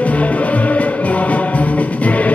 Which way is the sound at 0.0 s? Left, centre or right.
Left.